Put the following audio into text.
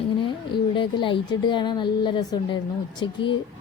ഇങ്ങനെ ഇവിടെയൊക്കെ ലൈറ്റിട്ട് കാണാൻ നല്ല രസമുണ്ടായിരുന്നു. ഉച്ചയ്ക്ക്.